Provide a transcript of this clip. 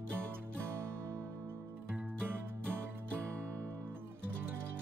(no speech)